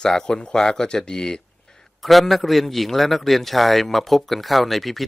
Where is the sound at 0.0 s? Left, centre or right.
Centre.